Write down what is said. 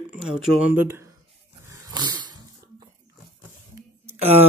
Outro ended.